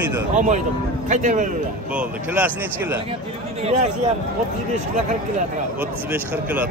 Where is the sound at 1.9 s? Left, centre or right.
Centre.